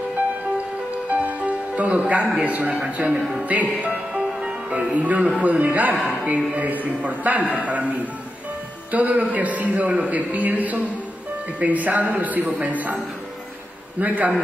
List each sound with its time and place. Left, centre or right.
1.1 s music: right
2.3 s a man's voice: right
3.9 s a man's voice: centre; by 7.8 s right
8.9 s a man's voice: right